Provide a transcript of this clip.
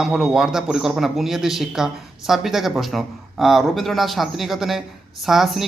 হলো ওয়ার্ধা পরিকল্পনা, বুনিয়াদী শিক্ষা। 26 দাগের প্রশ্ন, রবীন্দ্রনাথ শান্তিনিকেতনে সাহাসিনী।